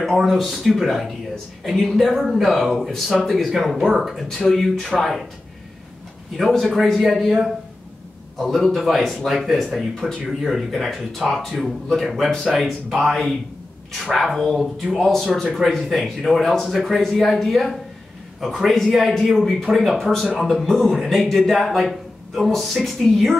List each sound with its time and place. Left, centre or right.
0.2 s speech: centre
6.3 s speech: centre